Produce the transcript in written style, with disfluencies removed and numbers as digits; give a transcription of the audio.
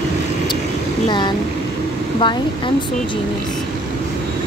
Man, why I'm so genius.